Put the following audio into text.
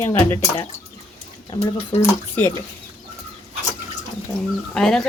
ഞാൻ കണ്ടിട്ടില്ല. നമ്മളിപ്പോൾ ഫുൾ മിക്സിയല്ലേ. അപ്പം അതിനൊക്കെ.